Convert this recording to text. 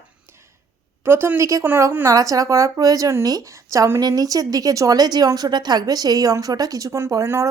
প্রথম দিকে কোনো রকম নাড়াচাড়া করার প্রয়োজন নেই। চাউমিনের নিচের দিকে জলে যে অংশটা থাকবে সেই অংশটা কিছুক্ষণ পরে নরম।